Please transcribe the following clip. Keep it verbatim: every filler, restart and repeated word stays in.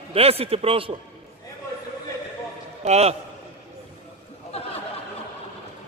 Deset je prošlo. A, da.